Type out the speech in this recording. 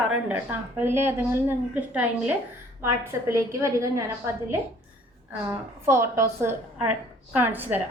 ഉണ്ട് കേട്ടോ. അപ്പോൾ ഇതിൽ ഏതെങ്കിലും നിങ്ങൾക്ക് ഇഷ്ടമായെങ്കിൽ വാട്സപ്പിലേക്ക് വരിക. ഞാനപ്പോൾ അതിൽ ഫോട്ടോസ് കാണിച്ചു തരാം.